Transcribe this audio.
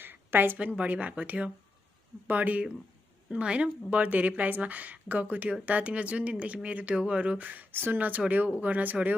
Price पनि बढी भएको थियो, बढी होइन, धेरै प्राइसमा गएको थियो। तर तिमीले जुन दिनदेखि मेरो त्यो उहरू सुन्न छोड्यौ, उ गर्न छोड्यौ।